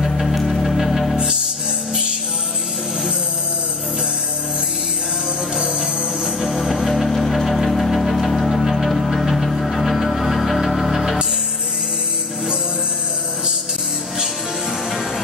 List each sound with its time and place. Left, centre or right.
0.0 s music: centre
5.6 s music: right
6.4 s music: centre